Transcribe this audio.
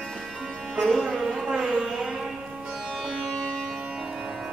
(no speech)